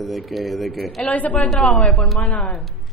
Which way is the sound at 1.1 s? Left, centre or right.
Left.